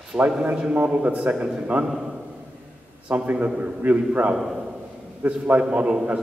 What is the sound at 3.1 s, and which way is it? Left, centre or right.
Speech, right.